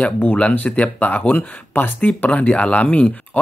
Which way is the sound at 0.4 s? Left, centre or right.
Left.